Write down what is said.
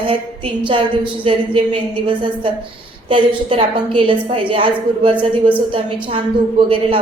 ह्या 3-4 दिवशी जरी जे मेन दिवस असतात त्या दिवशी तर आपण केलंच पाहिजे. आज गुरुवारचा दिवस होता, मी छान धूप वगैरे.